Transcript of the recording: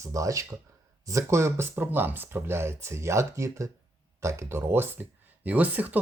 Задачка, з якою без проблем справляються як діти, так і дорослі, і усі, хто